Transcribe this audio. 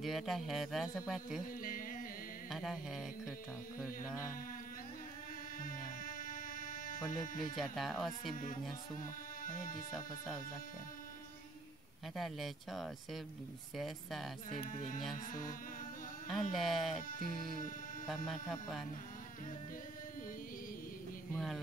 เดือดแห่ราชปัตุ อะไรแห่คือต่อคือลา พอเลยปลือจะตาออสิเบญาสุมอะไรดีสาวสาวสักแค่ อะไรเลชอเซบลูเซซาเซเบญาสุ อะไรตูปมาทัปานะ เมื่อ